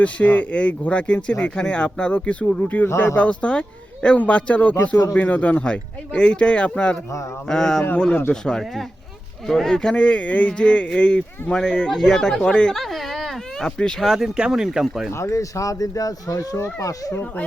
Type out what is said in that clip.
সে এই ঘোড়া কিনছেন, এখানে আপনারও কিছু রুটি রোজগারের ব্যবস্থা হয় এবং বাচ্চারও কিছু বিনোদন হয়, এইটাই আপনার মূল উদ্দেশ্য আর কি। তো এখানে এই যে এই মানে ইয়াটা করে, আপনি সারাদিন কেমন ইনকাম করেন? আমি সারাদিনটা 600 500।